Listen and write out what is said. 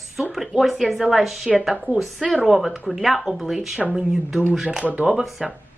Супер. Ось я взяла ще таку сироватку для обличчя. Мені дуже подобався.